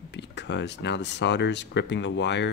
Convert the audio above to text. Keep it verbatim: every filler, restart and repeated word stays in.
because now the solder's gripping the wire.